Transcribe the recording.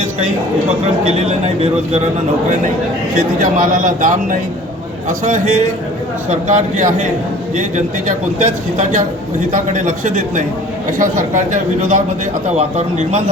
काही उपक्रम केलेले नाही, बेरोजगारांना नोकऱ्या नाही, शेतीच्या मालाला दाम नाही. असं हे सरकार जे आहे, जे जनतेच्या कोणत्याच हिताकडे लक्ष देत नाही, अशा सरकारच्या विरोधामध्ये आता वातावरण निर्माण.